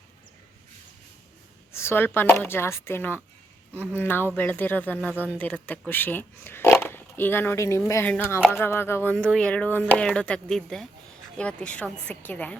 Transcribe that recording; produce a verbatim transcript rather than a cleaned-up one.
ಸ್ವಲ್ಪನೋ ಜಾಸ್ತಿನೋ ನಾವು ಬೆಳೆದಿರೋದು ಅನ್ನೋದೊಂದಿರುತ್ತೆ ಖುಷಿ. ಈಗ ನೋಡಿ, ನಿಂಬೆಹಣ್ಣು ಆವಾಗವಾಗ ಒಂದು ಎರಡು ಒಂದು ಎರಡು ತೆಗೆದಿದ್ದೆ, ಇವತ್ತು ಇಷ್ಟೊಂದು ಸಿಕ್ಕಿದೆ.